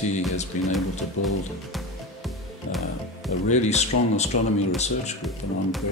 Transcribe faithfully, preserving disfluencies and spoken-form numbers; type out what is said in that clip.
Has been able to build uh, a really strong astronomy research group, and I'm very